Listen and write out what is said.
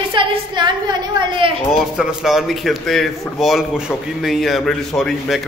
Sir Arsalan भी आने वाले हैं। और सर अरसलान नहीं खेलते फुटबॉल, वो शौकीन नहीं है। I am really sorry, मैं।